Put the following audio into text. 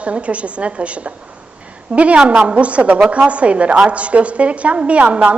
Köşesine taşıdı. Bir yandan Bursa'da vaka sayıları artış gösterirken bir yandan